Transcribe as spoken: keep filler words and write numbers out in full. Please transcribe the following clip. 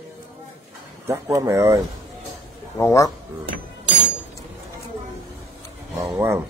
Chắc quá mẹ ơi. Ngon quá. Ừ. Ngon quá.